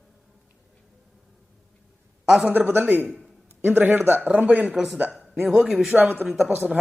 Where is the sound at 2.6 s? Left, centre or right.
Right.